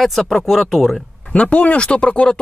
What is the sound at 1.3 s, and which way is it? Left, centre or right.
Speech, left.